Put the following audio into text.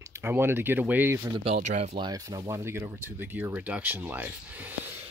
I wanted to get away from the belt drive life, and I wanted to get over to the gear reduction life.